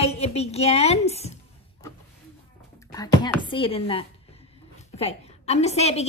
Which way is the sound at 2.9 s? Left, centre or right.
Centre.